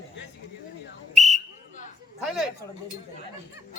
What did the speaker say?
Silent.